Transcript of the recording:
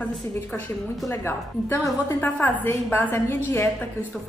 Fazer esse vídeo que eu achei muito legal. Então eu vou tentar fazer em base à minha dieta que eu estou